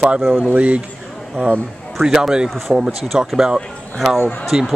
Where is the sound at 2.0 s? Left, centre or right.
Centre.